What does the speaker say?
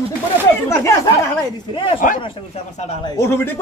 হালাই দিছে রে, সর্বনাশ করছে আমার সাডা হালাই। অটোমেটিক।